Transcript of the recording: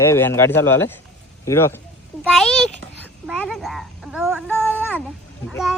ए विहान, गाडी चालू आलाय, इकडे बघ. गाई.